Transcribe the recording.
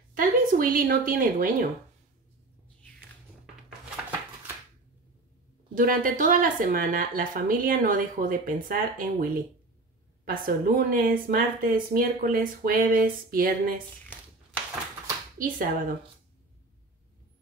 Tal vez Willy no tiene dueño. Durante toda la semana, la familia no dejó de pensar en Willy. Pasó lunes, martes, miércoles, jueves, viernes y sábado.